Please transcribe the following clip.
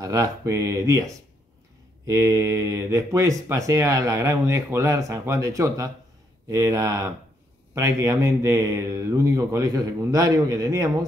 Arrascue Díaz. Después pasé a la Gran Unidad Escolar San Juan de Chota, era prácticamente el único colegio secundario que teníamos.